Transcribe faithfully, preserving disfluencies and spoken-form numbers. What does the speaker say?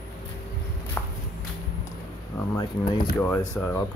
I'm making these guys, so I.